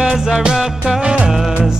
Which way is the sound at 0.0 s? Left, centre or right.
Centre.